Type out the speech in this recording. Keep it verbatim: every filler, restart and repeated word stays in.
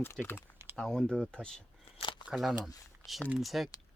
적인 라운드 터신 컬러는 흰색.